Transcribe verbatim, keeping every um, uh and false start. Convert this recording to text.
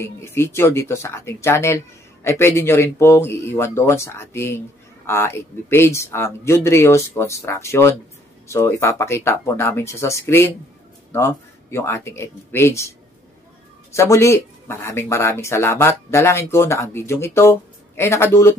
I-feature dito sa ating channel, ay pwede nyo rin pong iiwan doon sa ating uh, F B page, ang Judrios Construction. So, ipapakita po namin siya sa screen, no, yung ating F B page. Sa muli, maraming maraming salamat. Dalangin ko na ang videong ito ay nakadulot